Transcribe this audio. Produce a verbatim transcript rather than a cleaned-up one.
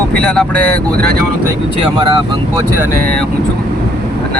ફિલહાલ આપણે ગોધરા જવાનું થઈ ગયું છે. અમારા બંકો છે અને હું છું અને.